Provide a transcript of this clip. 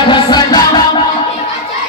সালাম।